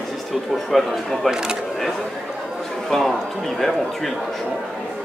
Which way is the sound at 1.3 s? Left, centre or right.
Centre.